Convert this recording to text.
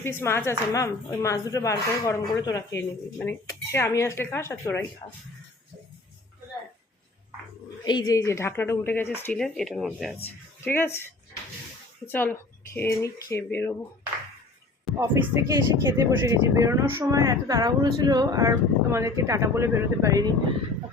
Piece মাছ আছে মাম, ওই মাছ দুটো বার করে গরম করে তোরা খেয়ে নিবি। মানে সে আমি আসলে খাস আর তোরাই খা। এই যে ঢাকনাটা উল্টে গেছে স্টিলের, এটার মধ্যে আছে। ঠিক আছে, চলো খেয়ে নি, খেয়ে বেরোবো। অফিস থেকে এসে খেতে বসে গেছি। বেরোনোর সময় এত তাড়াহুড়ো ছিল আর তোমাদেরকে টাটা বলে বেরোতে পারিনি।